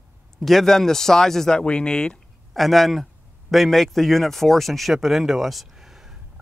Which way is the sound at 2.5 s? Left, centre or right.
Centre.